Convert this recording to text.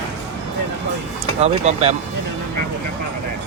เอาพี่ปอมแปม มาผมน้ำเปล่าอะไร